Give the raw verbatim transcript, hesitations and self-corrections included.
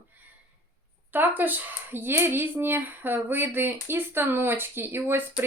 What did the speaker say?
Також є різні види і станочки, і ось